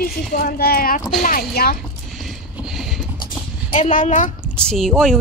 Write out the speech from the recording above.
Si può andare alla playa? E mamma? Sì, hoy.